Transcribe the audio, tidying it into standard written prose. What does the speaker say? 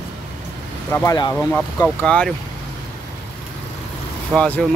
Trabalhar, vamos lá pro calcário. Fazer o